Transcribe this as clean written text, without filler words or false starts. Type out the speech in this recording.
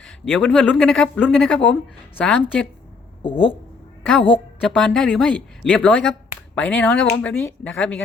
เดี๋ยวเพื่อนๆลุ้นกันนะครับลุ้นกันนะครับผม3 7 6 9 6จะปานได้หรือไม่เรียบร้อยครับ ไปแน่นอนครับผมแบบนี้นะครับมีการ